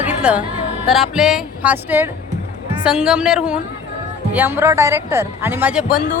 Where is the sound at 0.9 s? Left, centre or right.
Centre.